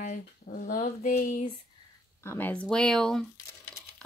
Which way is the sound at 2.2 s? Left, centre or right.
Left.